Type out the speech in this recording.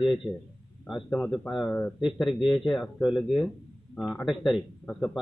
দিয়েছে। আজকে আমাদের 23 তারিখ দিয়েছে, আজকে হলো গিয়ে 28 তারিখ, আজকে।